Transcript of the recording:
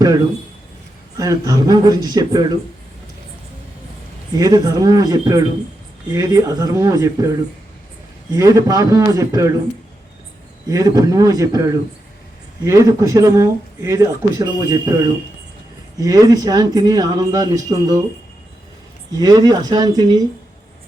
చెప్పాడు. ఆయన ధర్మం గురించి చెప్పాడు. ఏది ధర్మమో చెప్పాడు, ఏది అధర్మమో చెప్పాడు, ఏది పాపమో చెప్పాడు, ఏది పుణ్యమో చెప్పాడు, ఏది కుశలమో ఏది అకుశలమో చెప్పాడు, ఏది శాంతిని ఆనందాన్ని ఇస్తుందో, ఏది అశాంతిని.